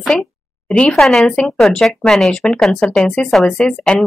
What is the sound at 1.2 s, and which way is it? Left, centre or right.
Speech, centre.